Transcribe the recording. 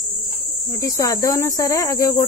ଏଠି ସ୍ୱାଦ ଅନୁସାରେ ଆଗେ।